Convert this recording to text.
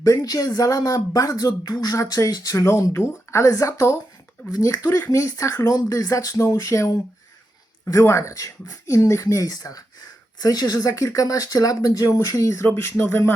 Będzie zalana bardzo duża część lądu, ale za to w niektórych miejscach lądy zaczną się wyłaniać w innych miejscach. W sensie, że za kilkanaście lat będziemy musieli zrobić nowe mapy.